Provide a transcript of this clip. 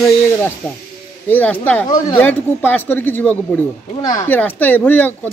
ଏଇ ରାସ୍ତା ଗେଟ୍କୁ ପାସ୍ କରିକି ଯିବାକୁ ପଡ଼ିବ। ଏ ରାସ୍ତା ଏଭଳି।